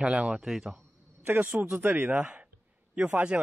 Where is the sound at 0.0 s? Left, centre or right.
Centre.